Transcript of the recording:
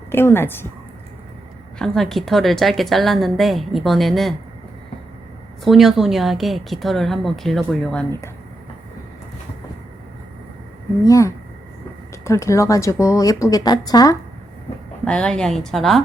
개운하지? 항상 깃털을 짧게 잘랐는데 이번에는 소녀소녀하게 깃털을 한번 길러보려고 합니다. 언니야, 깃털 길러가지고 예쁘게 따차. 말갈량이처럼.